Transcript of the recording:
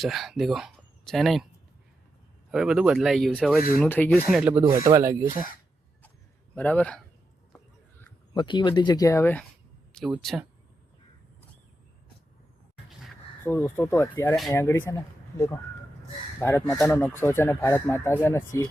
છે. દેખો, છે નહીં? હવે બધું બદલાઈ ગયું છે, હવે જૂનું થઈ ગયું છે ને એટલે બધું હટવા લાગ્યું છે, બરાબર. બાકી બધી જગ્યાએ હવે એવું જ છે. તો દોસ્તો, તો અત્યારે અહીંયા આગળ છે ને, દેખો, ભારત માતાનો નકશો છે અને ભારત માતા છે અને સિંહ.